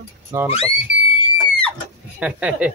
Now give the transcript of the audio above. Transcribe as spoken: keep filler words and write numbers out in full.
No, no pasó.